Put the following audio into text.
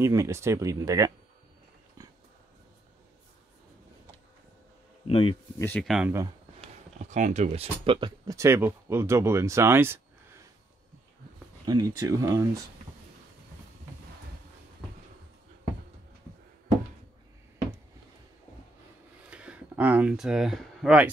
Even make this table even bigger. No, yes you can, but I can't do it. But the table will double in size. I need two hands. And right,